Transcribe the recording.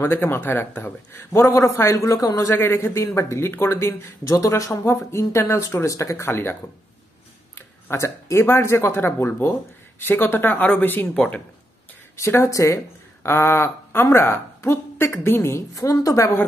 আমাদেরকে মাথায় রাখতে হবে। বড় বড় ফাইলগুলোকে অন্য জায়গায় রেখে দিন বা ডিলিট করে দিন, যতটা সম্ভব ইন্টারনাল স্টোরেজটাকে খালি রাখুন। আচ্ছা, এবার যে কথাটা বলবো সে কথাটা আরো বেশি ইম্পর্টেন্ট, সেটা হচ্ছে আমরা প্রত্যেক দিনই ফোন তো ব্যবহার